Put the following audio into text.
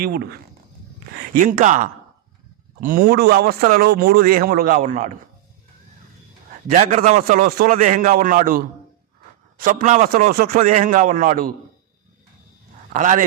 జీవుడు ఇంకా మూడు అవస్థలలో మూడు దేహములుగా ఉన్నాడు. జాగ్రత్త అవస్థలో స్థూల దేహంగా ఉన్నాడు, స్వప్నావస్థలో సూక్ష్మదేహంగా ఉన్నాడు, అలానే.